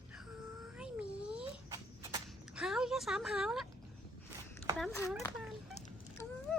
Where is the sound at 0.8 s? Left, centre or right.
Centre.